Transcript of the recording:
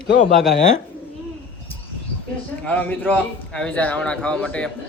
કેવો બાગા હે? હાલો મિત્રો, આવી જાય રાવણા ખાવા માટે.